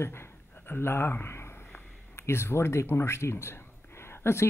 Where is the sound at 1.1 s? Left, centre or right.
Left.